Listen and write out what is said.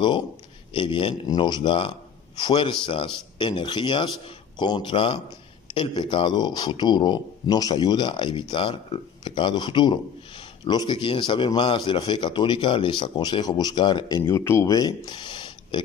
Y bien, nos da fuerzas, energías contra el pecado futuro, nos ayuda a evitar el pecado futuro. Los que quieren saber más de la fe católica, les aconsejo buscar en YouTube.